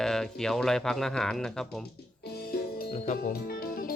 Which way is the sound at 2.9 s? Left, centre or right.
Left.